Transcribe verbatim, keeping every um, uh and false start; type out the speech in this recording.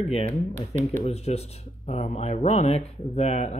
Again, I think it was just um, ironic that